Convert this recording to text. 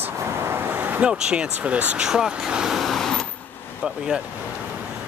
No chance for this truck, but we got